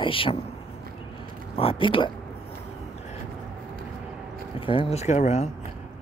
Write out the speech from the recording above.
By Piglet. Okay, let's go around.